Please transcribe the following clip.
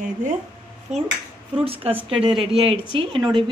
இது fruits custard ready ஆயிடுச்சு. என்னோடய.